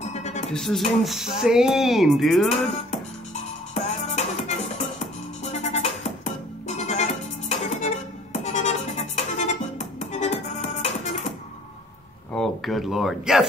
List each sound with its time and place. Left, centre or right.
0.0 s music: left
0.5 s speech: centre
3.7 s music: left
12.4 s speech: centre